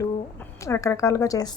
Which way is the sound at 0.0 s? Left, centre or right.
Centre.